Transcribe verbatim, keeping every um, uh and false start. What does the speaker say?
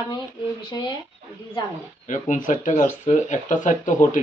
আমি এই বিষয়ে জানি না। এটা কোন সাইডটা কাটছে? একটা সাইড তো হোটেল।